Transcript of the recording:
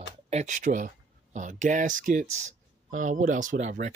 extra gaskets. What else would I recommend?